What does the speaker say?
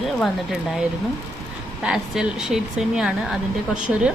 വന്നിട്ടുണ്ടായിരുന്നു. Pastel shades തന്നെയാണ്. അതിന്റെ കുറച്ചൊരു.